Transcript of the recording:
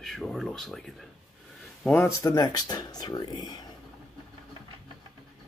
Sure looks like it. What's the next three?